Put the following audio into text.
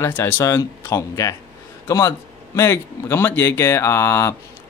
咧就係相同嘅。咁啊咩咁乜嘢嘅啊？